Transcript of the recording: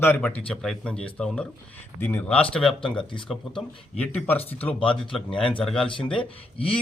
దారి పట్టించే ప్రయత్నం చేస్తూ ఉన్నారు. దీన్ని రాష్ట్ర వ్యాప్తంగా తీసుకుపోతాం. ఎట్టి పరిస్థితుల్లో బాధితులకు న్యాయం జరగాల్సిందే. ఈ